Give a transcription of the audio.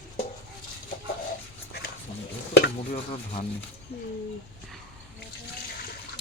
মুড়ি অতটা ধান নেই।